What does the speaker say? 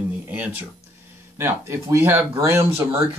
The answer. Now, if we have grams of mercury